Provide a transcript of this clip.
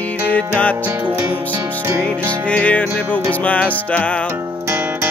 Not to comb some stranger's hair, never was my style.